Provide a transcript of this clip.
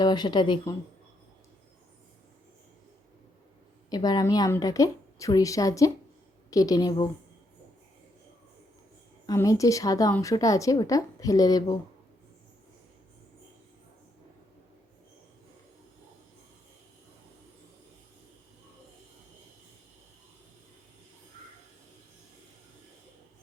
ভালোবাসাটা দেখুন। এবার আমি আমটাকে ছুরির সাহায্যে কেটে নেব। আমের যে সাদা অংশটা আছে ওটা ফেলে দেব।